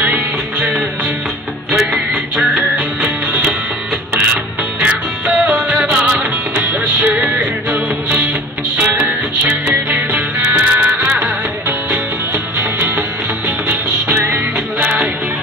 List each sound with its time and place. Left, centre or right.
2.3 s music: centre
4.7 s music: centre
8.7 s music: right
10.4 s music: right